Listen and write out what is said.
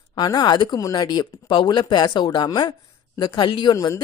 ஆனால் அதுக்கு முன்னாடியே பவுலை பேச விடாமல் இந்த கல்லியோன் வந்து